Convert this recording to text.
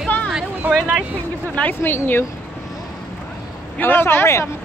Fun. All right, nice meeting you too. Nice meeting you. You know, it's all red.